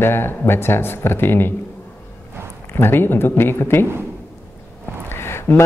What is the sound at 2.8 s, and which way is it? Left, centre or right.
Mantra, left.